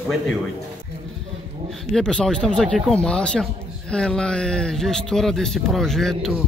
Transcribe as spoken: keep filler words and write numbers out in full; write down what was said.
Cinquenta e oito. E aí, pessoal, estamos aqui com Márcia. Ela é gestora desse projeto.